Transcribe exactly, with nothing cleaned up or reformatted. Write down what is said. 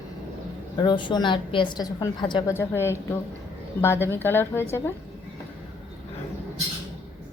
রসুন আর পেঁয়াজটা যখন ভাজা ভাজা হয়ে একটু বাদামি কালার হয়ে যাবে।